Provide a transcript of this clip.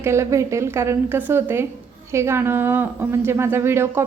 ऐकायला भेटेल, कारण कसं होतं, हे गाणं म्हणजे माझा व्हिडिओ.